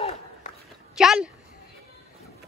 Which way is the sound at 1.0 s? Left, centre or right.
Centre.